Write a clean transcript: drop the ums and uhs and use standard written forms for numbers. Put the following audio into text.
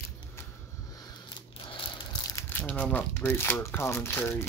And I'm not great for commentary.